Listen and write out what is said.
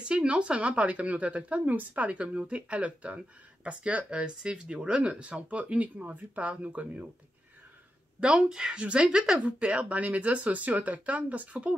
Non seulement par les communautés autochtones, mais aussi par les communautés allochtones, parce que ces vidéos-là ne sont pas uniquement vues par nos communautés. Donc, je vous invite à vous perdre dans les médias sociaux autochtones, parce qu'il ne faut pas